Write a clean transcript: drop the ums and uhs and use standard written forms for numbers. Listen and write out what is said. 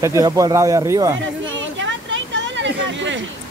Se tiró por el rabo de arriba. Pero sí, llevan $30 para Chuchi.